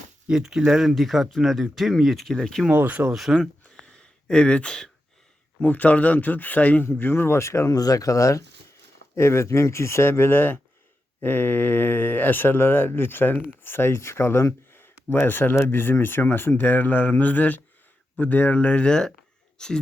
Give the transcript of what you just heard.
Yetkililerin dikkatine diyor. Tüm yetkililer kim olursa olsun. Evet. Muhtardan tut Sayın Cumhurbaşkanımıza kadar. Evet, mümkünse böyle eserlere lütfen sahip çıkalım. Bu eserler bizim için olmasın değerlerimizdir. Bu değerleri de siz